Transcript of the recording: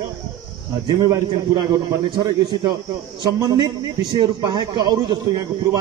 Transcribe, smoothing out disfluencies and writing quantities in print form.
जिम्मेवारी चाहिँ पूरा गर्नुपर्नेछ र योसित सम्बन्धित विषयहरू बाहेकका अरू जस्तो यहाँको पूर्व।